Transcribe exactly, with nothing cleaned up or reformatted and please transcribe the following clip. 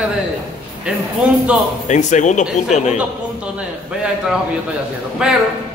En punto. En segundo punto net. Segundo punto net. Vea el trabajo que yo estoy haciendo. Pero.